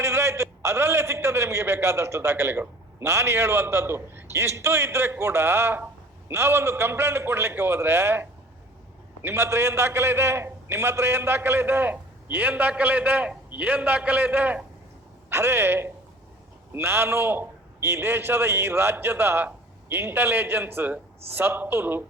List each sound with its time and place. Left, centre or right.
0.0 s a man's voice: right
15.3 s a man's voice: right